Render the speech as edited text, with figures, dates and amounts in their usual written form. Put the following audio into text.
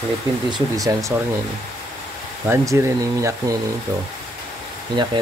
Selipin tisu di sensornya ini. Banjir ini minyaknya ini tuh. Minyaknya.